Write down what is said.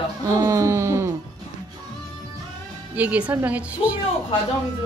얘기 설명해 주십시오. 소묘 과정.